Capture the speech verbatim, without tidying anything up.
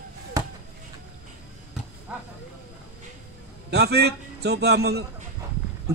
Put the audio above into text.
David coba meng